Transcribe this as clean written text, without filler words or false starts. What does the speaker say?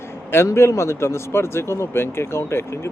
NBL money transfer যে কোনো bank অ্যাকাউন্টে 1 রিঙ্গিত।